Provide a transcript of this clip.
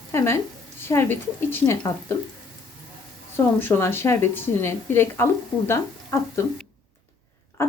Hemen şerbetin içine attım. Soğumuş olan şerbet içine direkt alıp buradan attım.